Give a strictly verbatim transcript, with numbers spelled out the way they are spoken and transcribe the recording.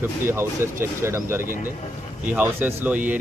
Fifty houses check చేయడం జరిగింది. ఈ హౌసెస్లో ఈ.